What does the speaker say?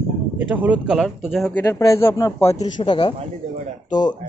এটা হলুদ কালার। তো যাই হোক, এটার প্রাইসও আপনার 3500 টাকা। তো।